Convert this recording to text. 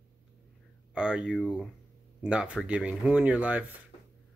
are you not forgiving? Who in your life